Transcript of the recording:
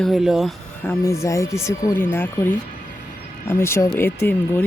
হইলো আমি যাই কিছু করি না করি, আমি সব এতিম গরিব।